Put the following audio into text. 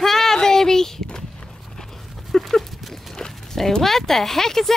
Hi, baby. Say, what the heck is